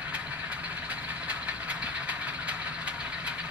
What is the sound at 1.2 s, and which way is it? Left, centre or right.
Vehicle, right.